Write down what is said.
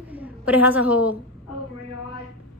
But it has a hole. Oh my god.